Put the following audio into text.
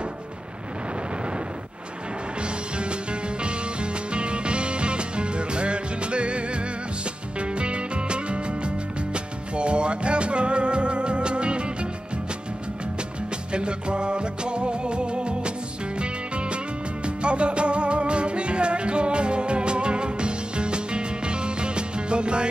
Their legend lives forever in the chronicles of the Army Air Corps. The